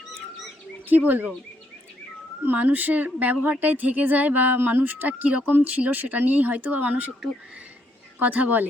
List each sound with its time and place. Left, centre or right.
0.9 s speech: right
2.4 s speech: right
8.2 s speech: right